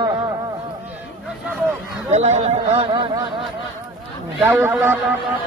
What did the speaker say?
يلا يا اخوان، ساووا الصف.